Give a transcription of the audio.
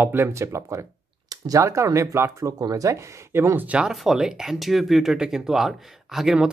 Problem develop করে, যার কারণে ব্লাড ফ্লো কমে যায় এবং যার ফলে অ্যান্টিরিয়র পিটুইটারিটা কিন্তু আর আগের মতো।